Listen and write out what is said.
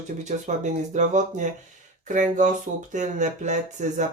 Być osłabieni zdrowotnie, kręgosłup, tylne plecy,